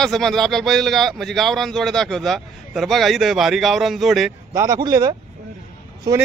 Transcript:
असं म्हणतात आपल्याला बैल म्हणजे गावरान जोडे दाखवता. तर बघा, इथं भारी गावरान जोडे. दादा, कुठले तर? सोने.